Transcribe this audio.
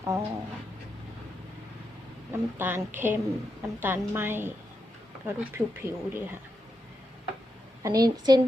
อ๋อ น้ำตาลเข้ม น้ำตาลไหม ก็ดูผิวๆดีค่ะ อันนี้เส้น